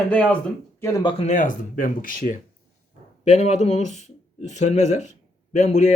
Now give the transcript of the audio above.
Ben de yazdım. Gelin bakın ne yazdım ben bu kişiye. Benim adım Onur Sönmezer. Ben buraya